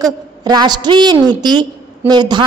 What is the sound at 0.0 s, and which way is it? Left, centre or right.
A woman's voice, centre.